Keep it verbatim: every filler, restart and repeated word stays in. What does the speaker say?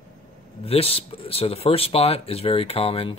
This, so the first spot is very common.